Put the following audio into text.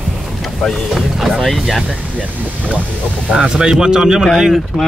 អាស័យ អាស័យយ៉ាត់យ៉ាត់មុខវត្ត អាស្ដីវត្តចំអញ្ចឹងមិនអី។